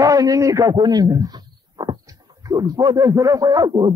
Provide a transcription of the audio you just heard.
Hai, nimica cu nimeni. Tu poate să rămâi acolo.